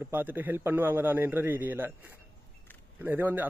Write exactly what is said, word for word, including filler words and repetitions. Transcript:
பார்த்துட்டு ஹெல்ப் பண்ணுவாங்க தானேன்ற ரீதியில். இது வந்து.